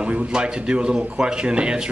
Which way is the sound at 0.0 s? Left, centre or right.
Centre.